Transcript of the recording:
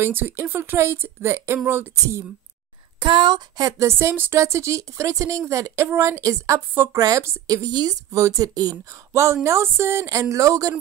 Going to infiltrate the Emerald team. Kyle had the same strategy, threatening that everyone is up for grabs if he's voted in, while Nelson and Logan.